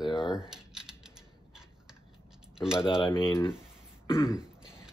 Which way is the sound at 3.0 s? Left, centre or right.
Centre.